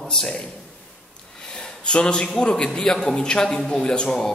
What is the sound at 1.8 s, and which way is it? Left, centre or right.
A man's voice, centre.